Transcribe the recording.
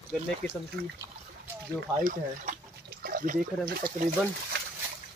गन्ने किस्म की जो हाइट है, ये देख रहे हैं तकरीबन।